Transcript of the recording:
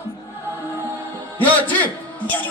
Yo, Jim.